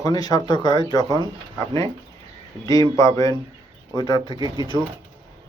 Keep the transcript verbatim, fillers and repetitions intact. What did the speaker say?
তখনই সার্থক হয় যখন আপনি ডিম পাবেন, ওইটার থেকে কিছু।